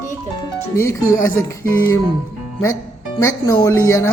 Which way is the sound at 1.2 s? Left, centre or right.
Centre.